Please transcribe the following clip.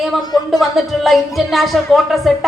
നിയമം കൊണ്ടുവന്നിട്ടുള്ള Indian national Congress.